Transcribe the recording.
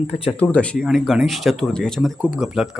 चतुर्दशी आणि गणेश चतुर्थी याच्यामध्ये खूप गफलत.